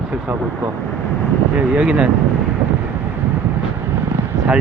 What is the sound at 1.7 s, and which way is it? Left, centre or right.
Speech, centre.